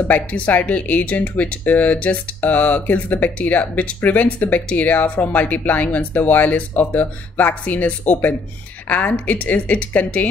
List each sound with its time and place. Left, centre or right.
0.1 s speech: left